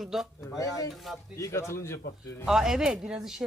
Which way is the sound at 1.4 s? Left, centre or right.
Left.